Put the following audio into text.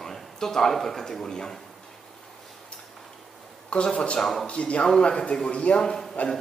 Totale per categoria. Cosa facciamo? Chiediamo una categoria.